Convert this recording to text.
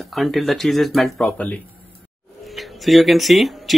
Until the cheese is melt properly. So you can see cheese.